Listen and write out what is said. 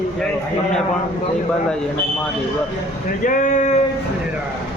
તમને પણ જય બાલાજી અને મહાદેવ. જય શ્રી રામ.